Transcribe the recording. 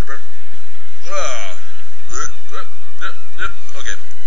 Okay.